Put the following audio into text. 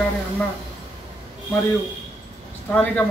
గారి అన్న మరియు స్థానిక.